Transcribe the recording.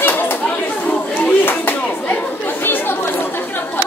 Отлично, Костя, так и работает.